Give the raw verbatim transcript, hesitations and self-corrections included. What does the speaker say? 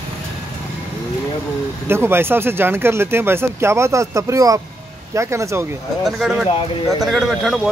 देखो भाई साहब से जानकर लेते हैं। भाई साहब क्या बात, आज तप रहे हो आप, क्या कहना चाहोगे? रतनगढ़ में रतनगढ़ में ठंड बहुत।